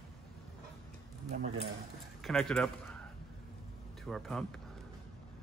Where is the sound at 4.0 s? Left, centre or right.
Centre.